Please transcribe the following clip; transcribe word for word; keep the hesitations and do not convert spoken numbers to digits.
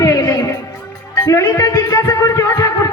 এলেন। ললিতা জিজ্ঞাসা করছে, ও ঠাকুর।